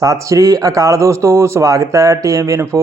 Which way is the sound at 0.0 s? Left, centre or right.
Right.